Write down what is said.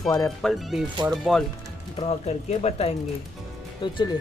For apple, B for ball draw करके बताएंगे। तो चलिए।